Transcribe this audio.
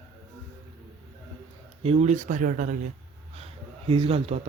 एवढीच भारी वाटायला लागली, हीच घालतो आता.